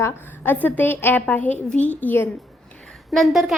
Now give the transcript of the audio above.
असं ते ॲप आहे VN. नंतर काय?